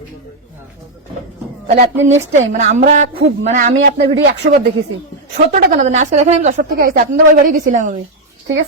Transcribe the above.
তাহলে আপনি next time, মানে আমরা খুব, মানে আমি আপনার ভিডিও 100 বার দেখেছি, সত্যটা জানা জানি। আজকে দেখেন আমি যশোর থেকে আইছি, আপনাদের ওই বাড়ি গেছিলাম আমি, ঠিক আছে।